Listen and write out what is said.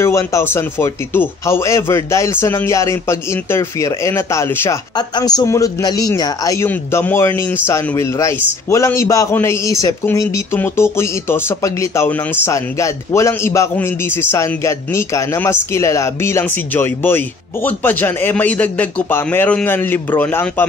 1042. However, dahil sa nangyaring pag-interfere natalo siya. At ang sumunod na linya ay yung The Morning Sun Will Rise. Walang iba akong naiisip kung hindi tumutukoy ito sa paglitaw ng Sun God. Walang iba kung hindi si Sun God Nika na mas kilala bilang si Joy Boy. Bukod pa dyan, maidagdag ko pa, meron nga libro na ang